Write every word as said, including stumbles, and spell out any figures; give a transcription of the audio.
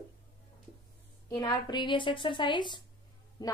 In our previous exercise.